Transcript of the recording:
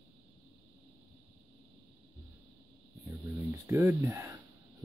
Everything's good.